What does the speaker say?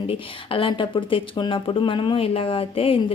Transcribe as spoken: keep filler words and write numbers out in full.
అలాంటప్పుడు తెచ్చుకున్నప్పుడు మనము ఇలాగైతే ఇందులో.